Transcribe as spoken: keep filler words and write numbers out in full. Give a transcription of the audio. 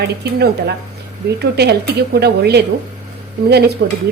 ಮಾಡಿ ತಿಂದ್ರೆ ಉಂಟಲ್ಲ, ಬೀಟ್ರೂಟ್ ಹೆಲ್ತಿಗೆ ಕೂಡ ಒಳ್ಳೆಯದು. ನಿಮಗೆ ಅನಿಸ್ಬೋದು.